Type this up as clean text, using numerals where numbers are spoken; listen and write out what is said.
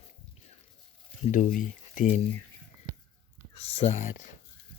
2, 3, 4।